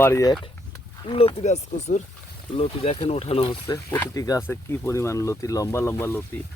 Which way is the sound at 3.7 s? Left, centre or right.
Left.